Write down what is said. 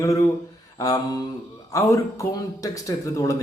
നിങ്ങളൊരു ആ ഒരു കോണ്ടെക്സ്റ്റ് എത്രത്തോളം.